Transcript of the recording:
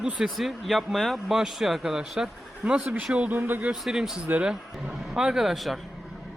Bu sesi yapmaya başlıyor arkadaşlar. Nasıl bir şey olduğunu da göstereyim sizlere. Arkadaşlar.